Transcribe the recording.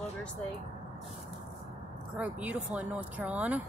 Boogers, they grow beautiful in North Carolina.